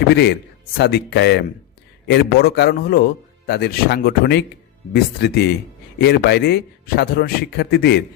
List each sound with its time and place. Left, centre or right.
0.1 s speech: left